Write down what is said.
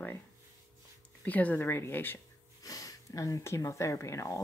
Because of the radiation and chemotherapy and all.